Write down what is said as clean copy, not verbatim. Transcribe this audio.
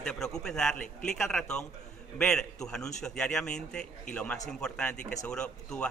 Te preocupes de darle clic al ratón, ver tus anuncios diariamente y lo más importante y que seguro tú vas